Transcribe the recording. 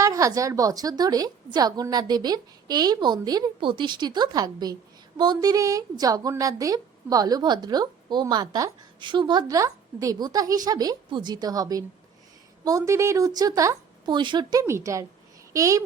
হাজার বছর ধরে জগন্নাথ দেবের এই মন্দির প্রতিষ্ঠিত থাকবে। মন্দিরে জগন্নাথ দেব, বলভদ্র ও মাতা সুভদ্রা দেবতা হিসাবে পূজিত হবেন। মন্দিরের উচ্চতা 65 মিটার। এই।